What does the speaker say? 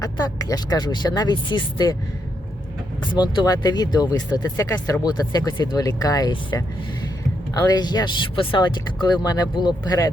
А так, я ж кажу, що навіть сісти, змонтувати відео, виставити, це якась робота, це якось відволікаєшся. Але ж я ж писала тільки, коли в мене було перед.